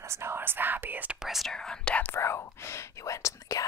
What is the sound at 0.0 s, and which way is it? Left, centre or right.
Speech, right.